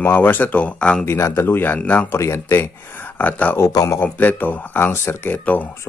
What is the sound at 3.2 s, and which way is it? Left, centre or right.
Speech, left.